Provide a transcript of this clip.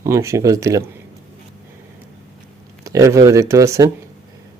মুন্সিগঞ্জ দিলাম। এরপরে দেখতে পাচ্ছেন।